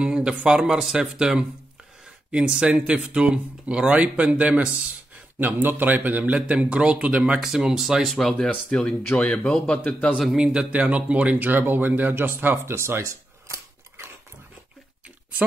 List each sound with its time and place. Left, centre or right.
0.0 s speech: centre
5.4 s speech: right; by 7.3 s centre
7.3 s speech: centre
8.6 s speech: centre
10.3 s speech: centre; by 13.1 s right